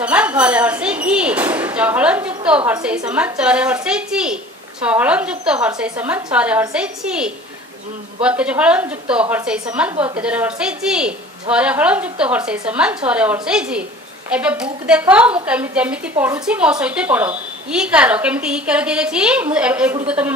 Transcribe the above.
ସମାନ ଘରେ ହର୍ଷେଇ ଘି, ଚହଳନ ଯୁକ୍ତ ହର୍ଷେଇ ସମାନ ଚରେ ହର୍ଷେଇ ଚି, ଛହଳନ ଯୁକ୍ତ ହର୍ଷେଇ ସମାନ ଛରେ ହର୍ଷେଇ ଛି, ବର୍ଗେଜ ହଳନ ଯୁକ୍ତ ହର୍ଷେଇ ସମାନ ବର୍ଗେଜରେ ହର୍ଷେଇ ଜି, ଝରେ ହଳନ ଯୁକ୍ତ ହର୍ଷେଇ ସମାନ ଛରେ ହର୍ଷେଇ ଜି। ଏବେ ବୁକ୍ ଦେଖ, ମୁଁ କେମିତି ଯେମିତି ପଢୁଛି ମୋ ସହିତ ପଢ। ଇ କାର କେମିତି ଇ କାର ଦିଆଯାଇଛି, ମୁଁ ଏଗୁଡ଼ିକ ତମେ।